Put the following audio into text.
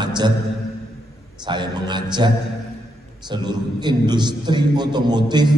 Macet, saya mengajak seluruh industri otomotif.